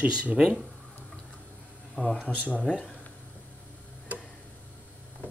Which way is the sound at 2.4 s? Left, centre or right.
Left.